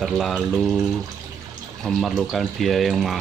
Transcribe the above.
Terlalu memerlukan biaya yang mahal.